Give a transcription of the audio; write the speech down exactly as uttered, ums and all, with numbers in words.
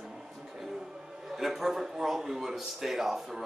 Okay. Yeah. In a perfect world, we would have stayed off the road.